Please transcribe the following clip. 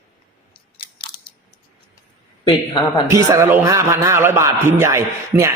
ปิด5,000 พี่ศักดิ์นรงค์5,500 บาทพิมพ์ใหญ่เนี่ย